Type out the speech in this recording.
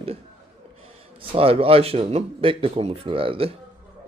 Sahibi Ayşe Hanım bekle komutunu verdi.